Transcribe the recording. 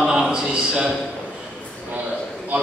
Annan siis.